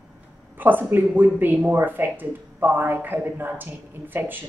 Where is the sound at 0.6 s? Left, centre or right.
Right.